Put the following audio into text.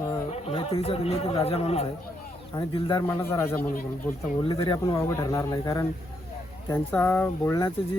मैत्रीच्या दुनियेतील राजा माणूस आहे आणि दिलदार मनाचा राजा माणूस बोलले तरी आपण वावगं ठरणार नाही, कारण त्यांचा बोलण्याची जी.